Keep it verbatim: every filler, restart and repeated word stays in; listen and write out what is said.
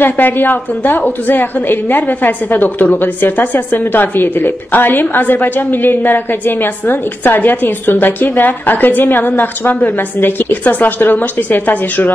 Rəhbərliyi altında otuza yaxın elmlər və fəlsəfə doktorluğu dissertasiyası müdafiə edilib. Alim Azərbaycan Milli Elmlər Akademiyasının İqtisadiyyat İnstitutundakı və Akademiyanın Naxçıvan bölməsindəki ixtisaslaşdırılmış dissertasiya şurası.